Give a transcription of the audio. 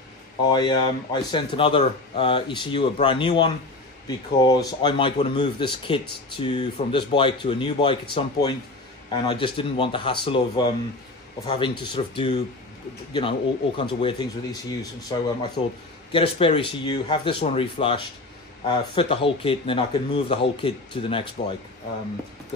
I sent another ECU, a brand new one, because I might want to move this kit from this bike to a new bike at some point, and I just didn't want the hassle of having to sort of do, you know, all kinds of weird things with ECUs. And so I thought, get a spare ECU, have this one reflashed, fit the whole kit, and then I can move the whole kit to the next bike.